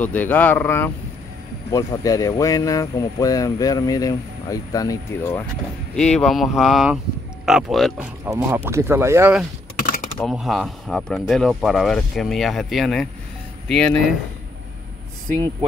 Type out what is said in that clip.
De garra, bolsas de aire buena, como pueden ver, miren, ahí está nítido, ¿eh? Y vamos a quitar la llave, vamos a prenderlo para ver qué millaje tiene. Tiene 5.